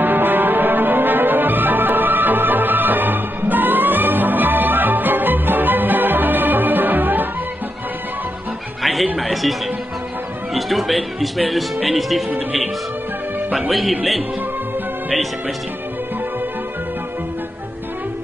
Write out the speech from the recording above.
I hate my assistant. He's stupid, he smells, and he sleeps with the pigs. But will he blend? That is the question.